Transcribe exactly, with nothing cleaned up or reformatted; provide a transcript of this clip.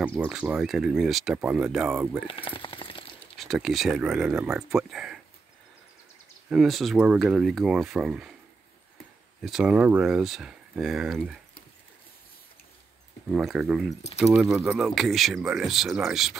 Looks like. I didn't mean to step on the dog, but stuck his head right under my foot. And this is where we're gonna be going from. It's on our res, and I'm not gonna deliver the location, but it's a nice